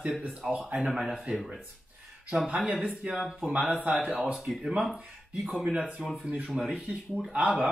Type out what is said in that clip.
Dip ist auch einer meiner Favorites. Champagner, wisst ihr, von meiner Seite aus geht immer. Die Kombination finde ich schon mal richtig gut, aber